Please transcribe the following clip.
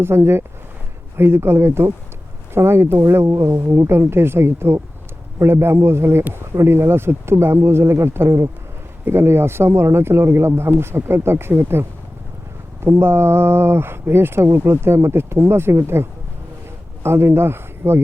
ಸಂಜೆ 5:15ಗಾಯಿತು. ಚೆನ್ನಾಗಿತ್ತು, ಒಳ್ಳೆ ಊಟನೂ ಟೇಸ್ಟಾಗಿತ್ತು. ಒಳ್ಳೆ ಬ್ಯಾಂಬೂಸಲ್ಲಿ ನೋಡಿ, ಇಲ್ಲೆಲ್ಲ ಸುತ್ತು ಬ್ಯಾಂಬೂಸಲ್ಲೇ ಕಟ್ತಾರೆ ಇವರು. ಯಾಕಂದರೆ ಈ ಅಸ್ಸಾಂ, ಅರುಣಾಚಲ್ ಅವ್ರಿಗೆಲ್ಲ ಬ್ಯಾಂಬೂ ಸಖತ್ತಾಗಿ ಸಿಗುತ್ತೆ. ತುಂಬ ವೇಸ್ಟಾಗಿ ಉಳ್ಕೊಳ್ಳುತ್ತೆ ಮತ್ತು ತುಂಬ ಸಿಗುತ್ತೆ. ಆದ್ದರಿಂದ ಇವಾಗ.